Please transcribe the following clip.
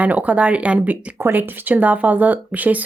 Yani o kadar, yani bir kolektif için daha fazla bir şey.